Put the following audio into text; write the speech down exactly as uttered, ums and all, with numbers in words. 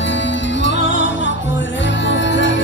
¿Cómo podré mostrar?